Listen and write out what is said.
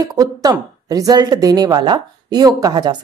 एक उत्तम रिजल्ट देने वाला योग कहा जा सकता है।